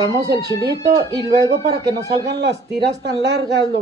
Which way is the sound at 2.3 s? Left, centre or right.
Right.